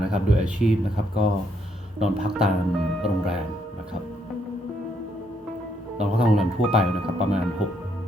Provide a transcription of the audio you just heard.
นะครับโดยอาชีพนะครับก็ นอนพักตามโรงแรมนะครับ นอนพักตามโรงแรมทั่วไปนะครับประมาณ 6